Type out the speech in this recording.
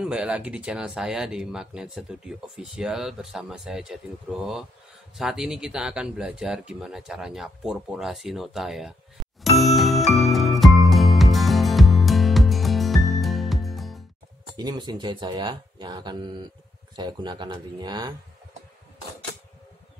Balik lagi di channel saya di Magnet Studio Official bersama saya Jati Nugroho. Saat ini kita akan belajar gimana caranya perforasi nota ya. Ini mesin jahit saya yang akan saya gunakan nantinya.